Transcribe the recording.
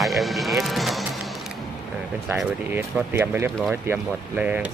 LVDS นะครับ เป็นสาย LVDS ก็เตรียมไปเรียบร้อยเตรียมหมดแรง